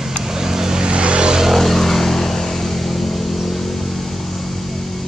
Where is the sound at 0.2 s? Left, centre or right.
Centre.